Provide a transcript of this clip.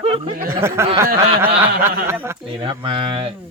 นี่นะครับมา